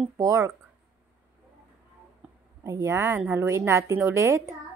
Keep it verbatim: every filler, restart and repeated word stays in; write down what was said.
Pork. Ayan, haluin natin ulit.